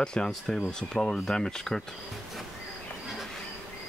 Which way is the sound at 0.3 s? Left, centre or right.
Centre.